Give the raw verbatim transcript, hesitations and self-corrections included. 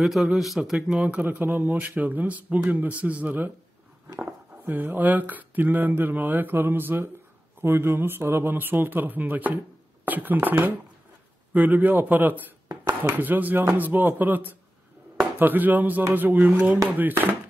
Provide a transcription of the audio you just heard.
Evet arkadaşlar, Tekno Ankara kanalıma hoş geldiniz. Bugün de sizlere e, ayak dinlendirme, ayaklarımızı koyduğumuz arabanın sol tarafındaki çıkıntıya böyle bir aparat takacağız. Yalnız bu aparat takacağımız araca uyumlu olmadığı için